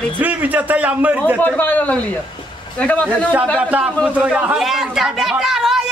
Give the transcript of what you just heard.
डूबि जेतै या मरि जेतै। बड बाजऽ लगलियै। एकटा बेटा पुतोह, एकटा बेटा रहो।